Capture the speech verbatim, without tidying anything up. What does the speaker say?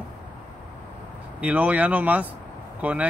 Y luego ya nomás conecta.